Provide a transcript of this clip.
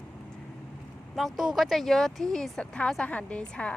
นอกตู้ก็จะเยอะที่ท้าวสหัสเดชา